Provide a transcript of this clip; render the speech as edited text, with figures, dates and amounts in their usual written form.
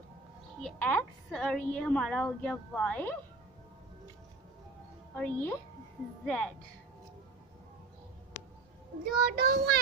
ये एक्स और ये हमारा हो गया वाई और ये जेड।